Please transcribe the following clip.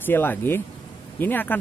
Lagi, ini akan.